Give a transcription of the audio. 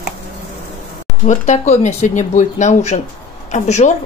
Вот такой у меня сегодня будет на ужин обжор.